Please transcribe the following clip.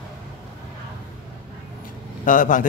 Rồi phần thứ.